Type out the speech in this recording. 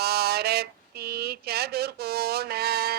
ஆரத்தி சதுர்கோண.